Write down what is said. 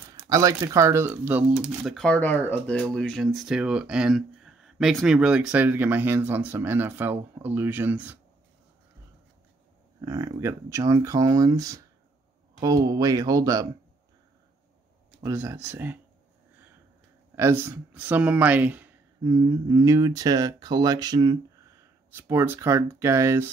I like the card art of the Illusions too, and makes me really excited to get my hands on some NFL Illusions. Alright, we got John Collins. Oh, wait, hold up. What does that say? As some of my new to collection sports card guys.